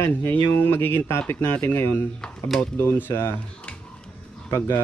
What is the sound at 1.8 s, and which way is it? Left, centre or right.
Speech, left.